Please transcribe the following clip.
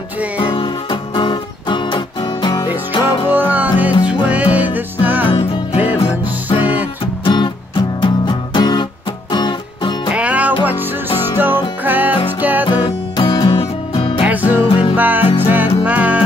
Tent. There's trouble on its way that's not heaven sent. And I watch the storm clouds gather as the wind bites at my